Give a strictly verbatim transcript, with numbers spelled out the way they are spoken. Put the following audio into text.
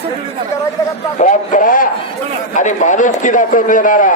परंपरा आणि माणुसकी दाखवून देणारा.